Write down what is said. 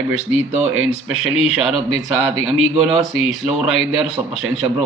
Dito, and especially shoutout din sa ating amigo, no, si Slow Rider. So pasensya bro.